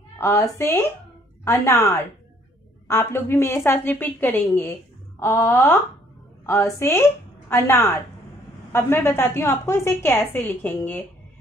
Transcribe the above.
अ से अनार। आप लोग भी मेरे साथ रिपीट करेंगे, अ से अनार। अब मैं बताती हूँ आपको इसे कैसे लिखेंगे।